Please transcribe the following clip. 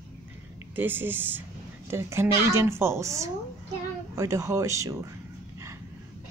This is the Canadian Falls or the Horseshoe.